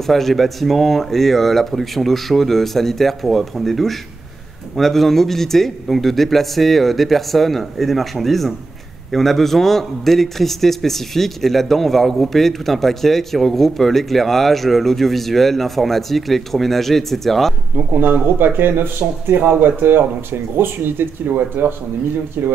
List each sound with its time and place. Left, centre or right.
0.0 s a man's voice: centre
17.7 s speech: right